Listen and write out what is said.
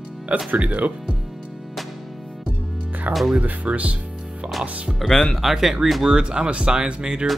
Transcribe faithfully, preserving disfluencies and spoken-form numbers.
That's pretty dope. Cowley the first phosphor. Again, I can't read words. I'm a science major.